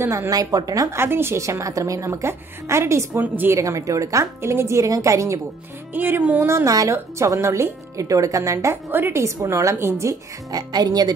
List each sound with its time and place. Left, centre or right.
0.0 s a woman's voice: right
0.3 s a woman's voice: right
0.9 s a woman's voice: right
3.2 s speech: right
3.5 s a woman's voice: right
5.9 s speech: right
6.4 s a woman's voice: right
8.9 s speech: right
9.2 s a woman's voice: right
10.5 s speech: right